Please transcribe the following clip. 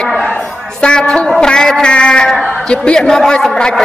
សាធុប្រែថាជាពាក្យនាំឲ្យសម្រេច។